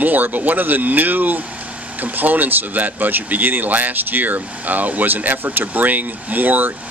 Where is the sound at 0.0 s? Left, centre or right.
Right.